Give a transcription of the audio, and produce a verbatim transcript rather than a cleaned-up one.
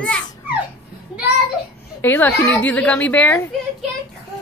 Ayla, can you do the gummy bear?